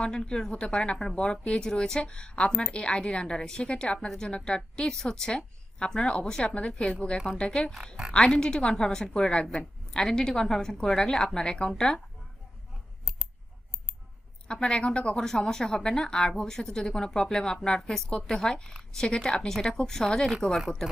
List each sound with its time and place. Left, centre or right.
0.0 s a woman's voice: centre
14.4 s a woman's voice: centre